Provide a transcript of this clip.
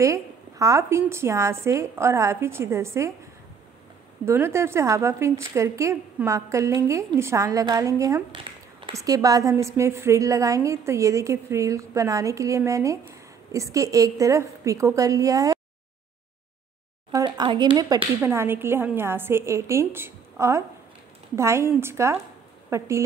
पे half inch यहाँ से और हाफ इंच इधर से, दोनों तरफ से half half inch करके मार्क कर लेंगे, निशान लगा लेंगे हम। उसके बाद हम इसमें फ्रिल लगाएंगे। तो ये देखिए, फ्रिल बनाने के लिए मैंने इसके एक तरफ पिको कर लिया है और आगे में पट्टी बनाने के लिए हम यहाँ से 8 इंच और 2.5 इंच का पट्टी।